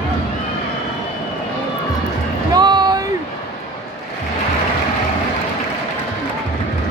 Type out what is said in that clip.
No!